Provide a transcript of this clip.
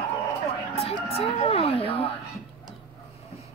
To die.